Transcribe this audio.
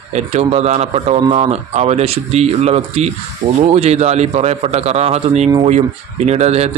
ഏറ്റവും പ്രധാനപ്പെട്ട ഒന്നാണ്. അവരെ ശുദ്ധിയുള്ള വ്യക്തി വുളൂ ചെയ്താൽ ഈ പറയപ്പെട്ട കറാഹത്ത് നീങ്ങുകയും പിന്നീട് അദ്ദേഹത്തിന്.